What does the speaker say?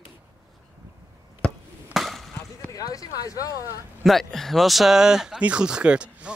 Hij is niet in de kruising, maar hij is wel... Nee, was niet goedgekeurd.